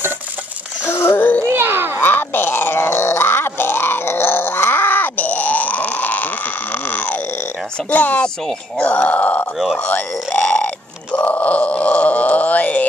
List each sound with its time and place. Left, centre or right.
0.8 s a sound: left
1.1 s music: left
1.5 s a sound: right
2.0 s grunt: left
7.9 s speech: left
10.4 s grunt: left